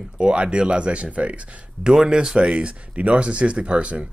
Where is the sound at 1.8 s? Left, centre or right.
Centre.